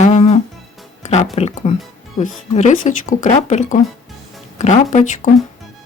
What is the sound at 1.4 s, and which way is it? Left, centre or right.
Speech, left.